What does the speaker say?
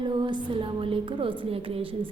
Hello, അസ്സലാമു അലൈക്കും. റോസ്ലിയ creations.